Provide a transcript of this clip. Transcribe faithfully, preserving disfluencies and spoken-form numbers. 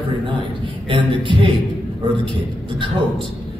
Every night. And the cape, or the cape, the coat.